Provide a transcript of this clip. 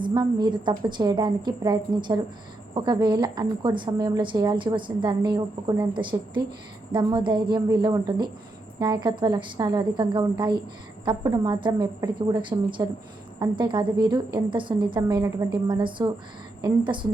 మీరు తప్పు చేయడానికి ప్రయత్నించరు. ఒకవేళ అనుకోని సమయంలో చేయాల్సి వచ్చిన దానిని ఒప్పుకునేంత శక్తి, దమ్ము, ధైర్యం వీళ్ళలో ఉంటుంది. నాయకత్వ లక్షణాలు అధికంగా ఉంటాయి. తప్పును మాత్రం ఎప్పటికీ కూడా క్షమించరు. అంతేకాదు, వీరు ఎంత సున్నితమైనటువంటి మనసు, ఎంత.